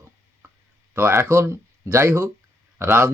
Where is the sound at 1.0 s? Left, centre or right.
Right.